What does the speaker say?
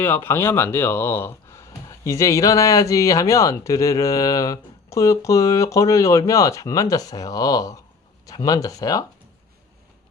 방해하면 안 돼요. 이제 일어나야지 하면 드르르 쿨쿨 코를 골며 잠만 잤어요. 잠만 잤어요?